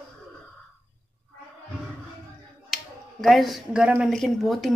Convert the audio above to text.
Guys गर्म है लेकिन बहुत ही।